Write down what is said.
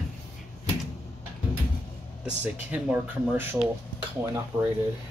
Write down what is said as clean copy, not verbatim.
This is a Kenmore commercial coin-operated.